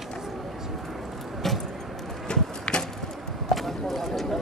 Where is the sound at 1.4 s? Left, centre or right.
Centre.